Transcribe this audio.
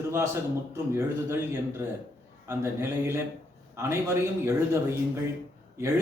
திருவாசகம் முற்றும் எழுதுதல் என்ற அந்த நிலையிலே அனைவரையும் எழுத வையுங்கள்.